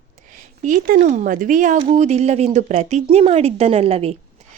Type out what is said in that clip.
ಈತನು ಮದುವೆಯಾಗುವುದಿಲ್ಲವೆಂದು ಪ್ರತಿಜ್ಞೆ ಮಾಡಿದ್ದನಲ್ಲವೇ?